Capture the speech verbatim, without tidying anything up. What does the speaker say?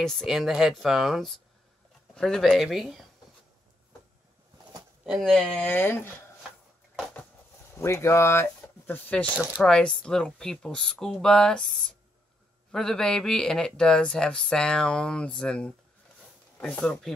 And the headphones for the baby. And then we got the Fisher-Price Little People School Bus for the baby, and it does have sounds, and these little people.